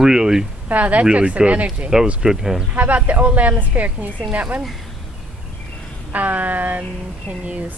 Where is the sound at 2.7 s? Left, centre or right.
Right.